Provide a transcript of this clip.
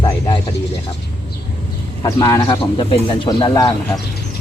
ใส่ได้พอดีเลยครับ ถัดมานะครับ ผมจะเป็นกันชนด้านล่างนะครับ